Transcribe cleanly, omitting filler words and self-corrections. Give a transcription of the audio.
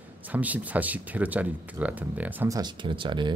30, 40캐럿짜리 것 같은데요. 3, 40캐럿짜리.